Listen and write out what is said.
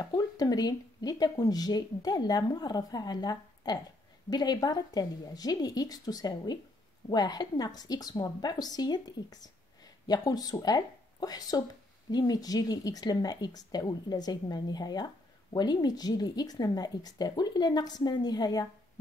يقول التمرين: لتكن g دالة معرفة على R بالعبارة التالية: g ل x تساوي 1 ناقص x مربع أسية x. يقول السؤال: احسب limite g ل x لما x تؤول إلى زائد ما نهاية، و limite g ل x لما x تؤول إلى ناقص ما نهاية.